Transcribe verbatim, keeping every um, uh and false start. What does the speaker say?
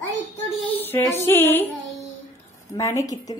श्रेयसी, मैंने कितने।